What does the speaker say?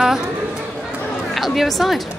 Out the other side.